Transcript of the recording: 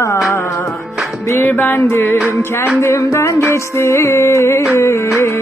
Bir bendim kendimden geçtim.